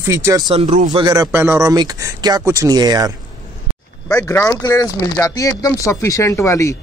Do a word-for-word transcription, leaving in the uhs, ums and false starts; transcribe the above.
Feature, sunroof वगैरह, panoramic, क्या कुछ नहीं है यार। भाई ग्राउंड क्लियरेंस मिल जाती है एकदम सफिशिएंट वाली।